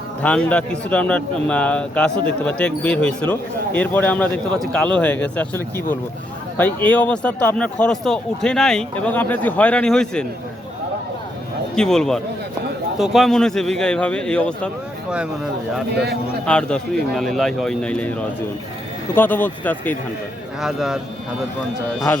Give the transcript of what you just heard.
ধানটা কিছুটা আমরা গাছও দেখতে পাচ্ছি, টেক বের হয়েছিল, এরপরে আমরা দেখতে পাচ্ছি কালো হয়ে গেছে। আসলে কি বলবো ভাই, এই অবস্থা তো আপনার খরচ তো উঠে নাই এবং আপনি যে হয়রানি হয়েছেন কি বলবো আর। তো কয় মন হয়েছে বিঘা এইভাবে এই অবস্থা? কয় মনে হবে? 8-10 মণ। 8-10 মণ। ইন্না লিল্লাহি ওয়া ইন্না ইলাইহি রাজিউন। তো কত বলছে আজকে এই ধানটা? 1000, 1050।